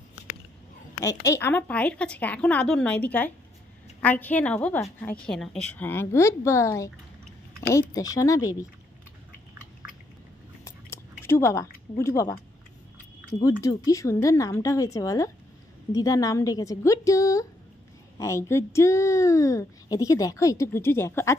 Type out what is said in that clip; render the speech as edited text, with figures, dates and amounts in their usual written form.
এই এই আমার পায়ের কাছে এখন আদর নয়, এদিকে আয়। আর খেয়ে নাও বাবা, আর খেয়ে নাও, এসো। হ্যাঁ, গুড বয়, এই তো সোনা বেবি। গুড্ডু বাবা, গুড্ডু বাবা, গুড্ডু, কি সুন্দর নামটা হয়েছে বলো। দিদা নাম ডেকেছে গুড্ডু। এই গুড্ডু, এদিকে দেখো একটু, গুড্ডু দেখো।